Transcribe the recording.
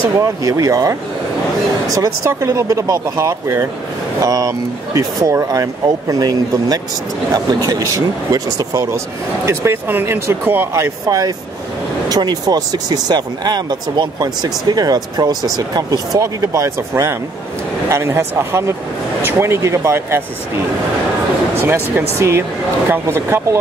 Well, here we are. So let's talk a little bit about the hardware before I'm opening the next application, which is the photos. It's based on an Intel Core i5 2467M. That's a 1.6 gigahertz processor. It comes with 4 gigabytes of RAM and it has 120 gigabyte SSD. So as you can see, it comes with a couple